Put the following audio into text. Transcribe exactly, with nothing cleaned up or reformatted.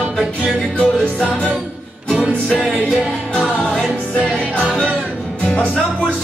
Op ad kirkegulvet sammen. Hun sagde ja, og han sagde amen. Og så.